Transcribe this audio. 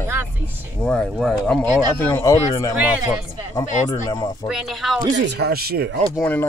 Beyonce shit. Right. I'm old. I think I'm older than that motherfucker. I'm older than that motherfucker. Brandon, how old are you? This is hot shit. I was born in